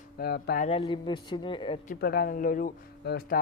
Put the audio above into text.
പാരാലിമ്പിക്സിന് എത്തിപ്പെടാനുള്ളൊരു.